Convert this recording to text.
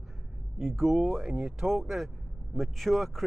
You go and you talk to mature